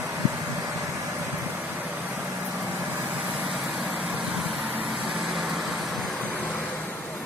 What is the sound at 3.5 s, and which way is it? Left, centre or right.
Vehicle, centre.